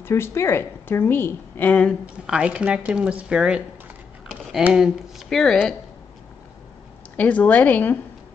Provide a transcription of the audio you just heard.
Through spirit, through me. And I connect in with spirit, and spirit is letting